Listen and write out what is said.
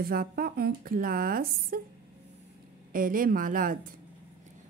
Va pas en classe, elle est malade.